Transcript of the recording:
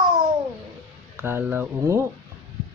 Kalau ungu?